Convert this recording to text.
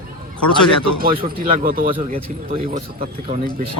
খরচ হয়েছে এত? 65 লাখ গত বছর গেছিল, তো এই বছর তার থেকে অনেক বেশি।